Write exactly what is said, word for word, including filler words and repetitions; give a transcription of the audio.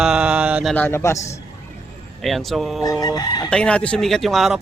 Nalalabas. Ayan, so antayin natin sumikat yung araw.